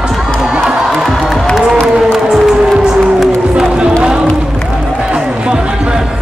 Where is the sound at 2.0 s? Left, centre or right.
Centre.